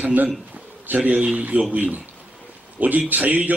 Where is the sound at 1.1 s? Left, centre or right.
Right.